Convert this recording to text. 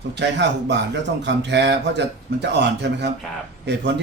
ต้องใช้5-6 บาทแล้วต้องคำแท้เพราะมันจะอ่อนใช่ไหมครับ ครับ เหตุผล